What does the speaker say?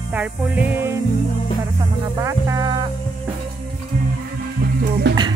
Tarpaulin para sa mga bata. So,